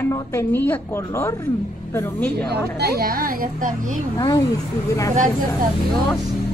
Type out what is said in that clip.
No tenía color, pero mire ahora ya está bien. Ay, sí, gracias a Dios.